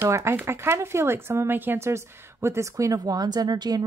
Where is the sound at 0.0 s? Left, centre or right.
Right.